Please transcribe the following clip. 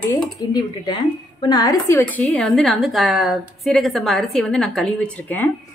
கிண்டி விட்டுட்டேன். இப்போ நான் அரிசி வச்சு வந்து நான் வந்து சீரக சம்பா அரிசியை வந்து நான் கழுவி வச்சுருக்கேன்.